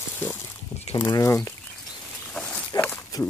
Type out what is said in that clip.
So let's come around out through.